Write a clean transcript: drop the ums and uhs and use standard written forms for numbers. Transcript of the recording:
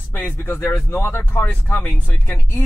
Space because there is no other car is coming, so it can